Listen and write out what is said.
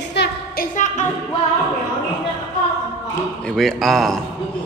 Is that where are we? Are we in the apartment block? Here we are.